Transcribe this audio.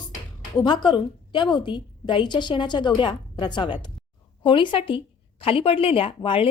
उभा करून त्याभोवती गाईच्या शेणाच्या गौऱ्या रचाव्यात. होळीसाठी खाली पडलेल्या वाळलेल्या.